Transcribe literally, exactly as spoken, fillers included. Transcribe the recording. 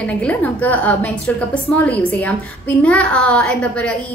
ഉണ്ടെങ്കിൽ നമുക്ക് menstrual cup small use ചെയ്യാം. പിന്നെ എന്താ പറയുക, ഈ